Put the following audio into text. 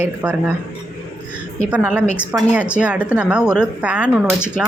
இருக்கு பாருங்கள். இப்போ நல்லா மிக்ஸ் பண்ணியாச்சு. அடுத்து நம்ம ஒரு பேன் ஒன்று வச்சுக்கலாம்.